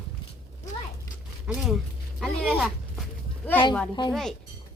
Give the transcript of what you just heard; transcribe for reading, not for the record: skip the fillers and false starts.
อันนี้เลยค่ะ เอื้อยบ่นี่เอื้อย